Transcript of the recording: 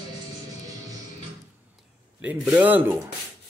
Lembrando,